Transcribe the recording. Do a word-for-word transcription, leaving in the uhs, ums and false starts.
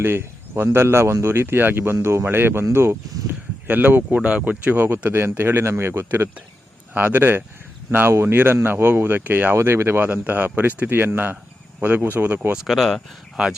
ಒಂದಲ್ಲ ಒಂದು ರೀತಿಯಾಗಿ ಬಂದು ಮಳೆ ಬಂದು ಎಲ್ಲವೂ ಕೂಡ ಕೊಚ್ಚಿ ಹೋಗುತ್ತದೆ ಅಂತ ಹೇಳಿ ನಮಗೆ ಗೊತ್ತಿರುತ್ತೆ. ಆದರೆ ನಾವು ನೀರನ್ನು ಹೋಗುವುದಕ್ಕೆ ಯಾವುದೇ ವಿಧವಾದಂತಹ ಪರಿಸ್ಥಿತಿಯನ್ನು ಒದಗಿಸುವುದಕ್ಕೋಸ್ಕರ ಆ.